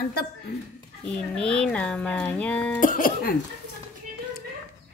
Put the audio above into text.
Mantep. Ini namanya.